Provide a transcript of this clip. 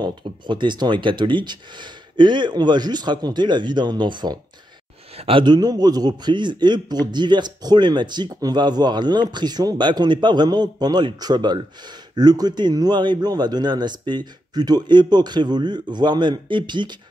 Entre protestants et catholiques, et on va juste raconter la vie d'un enfant. À de nombreuses reprises et pour diverses problématiques, on va avoir l'impression qu'on n'est pas vraiment pendant les Troubles. Le côté noir et blanc va donner un aspect plutôt époque révolue, voire même épique.